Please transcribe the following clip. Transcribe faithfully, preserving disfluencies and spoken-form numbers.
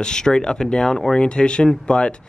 Straight up and down orientation, but